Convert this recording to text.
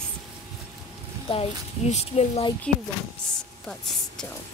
That used to be like you once, but still.